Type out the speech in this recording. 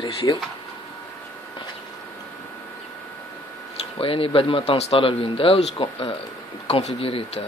Vérifier. ويعني بعد ما تنستال الويندوز كونفيغوريت.